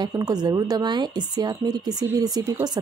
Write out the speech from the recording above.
Icon को ज़रूर दबाएं, इससे आप मेरी किसी भी रेसिपी को।